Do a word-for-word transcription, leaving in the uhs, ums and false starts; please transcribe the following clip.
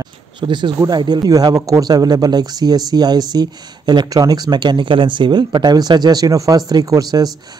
So this is good ideal. You have a course available like C S C, I S C, electronics, mechanical and civil. But I will suggest, you know, first three courses.